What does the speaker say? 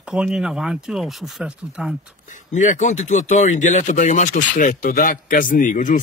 Cogno in avanti ho sofferto tanto. Mi racconti tua storia in dialetto bergamasco stretto da Casnigo, giusto?